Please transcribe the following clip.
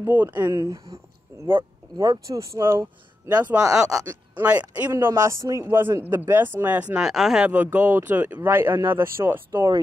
And work too slow. That's why I like, even though my sleep wasn't the best last night, I have a goal to write another short story.